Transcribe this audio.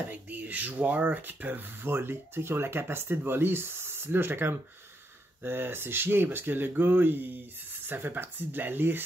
Avec des joueurs qui peuvent voler, tu sais, qui ont la capacité de voler. Là, j'étais comme, c'est chiant parce que le gars, ça fait partie de la liste.